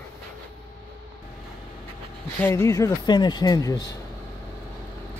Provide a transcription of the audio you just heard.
Okay, these are the finished hinges.